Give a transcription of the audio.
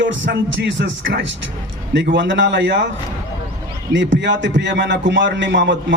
Your Son Jesus Christ. నీకు వందనాలయ్యా, నీ ప్రియాతి ప్రియమైన కుమారుని మా